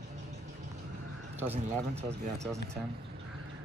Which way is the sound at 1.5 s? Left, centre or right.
Right.